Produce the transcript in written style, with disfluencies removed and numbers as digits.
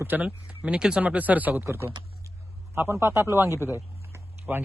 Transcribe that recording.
Channel. मी Nikhil sir आपले sir स्वागत करतो. आपण पाहता आपलं वांगी पीक आहे. वांगी.